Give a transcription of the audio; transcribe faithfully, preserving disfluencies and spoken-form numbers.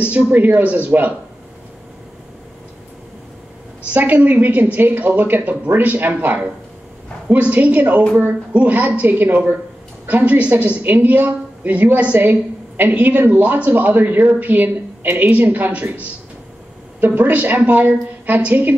Superheroes as well. Secondly, we can take a look at the British Empire, who has taken over, who had taken over countries such as India, the U S A, and even lots of other European and Asian countries. The British Empire had taken